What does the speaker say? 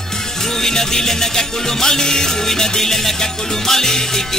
රුවින දිලෙන කැකුළු මලි, රුවින දිලෙන කැකුළු මලි.